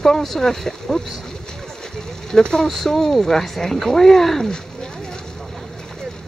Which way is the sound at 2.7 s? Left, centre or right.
Centre.